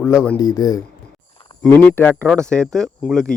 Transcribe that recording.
உள்ள வண்டி இது. மினி டிராக்டரோட சேர்த்து உங்களுக்கு.